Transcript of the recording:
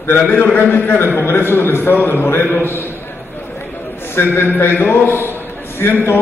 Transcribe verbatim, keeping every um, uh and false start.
De la Ley Orgánica del Congreso del Estado de Morelos, setenta y dos, ciento.